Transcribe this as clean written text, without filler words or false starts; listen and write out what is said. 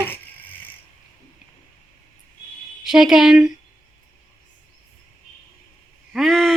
Shake hand.